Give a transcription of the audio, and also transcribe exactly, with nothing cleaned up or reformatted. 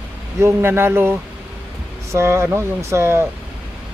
Yung nanalo sa ano, yung sa.